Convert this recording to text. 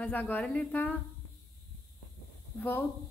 Mas agora ele tá voltando.